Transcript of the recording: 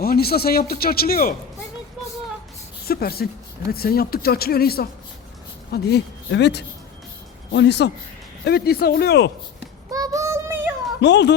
Aa Nisa, sen yaptıkça açılıyor. Evet baba. Süpersin. Evet, sen yaptıkça açılıyor Nisa. Hadi. Evet. Aa Nisa. Evet Nisa, oluyor. Baba, olmuyor. Ne oldu?